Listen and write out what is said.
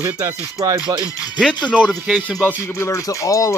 Hit that subscribe button. Hit the notification bell so you can be alerted to all